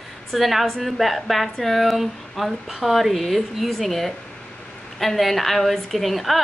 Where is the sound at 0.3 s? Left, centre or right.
Centre.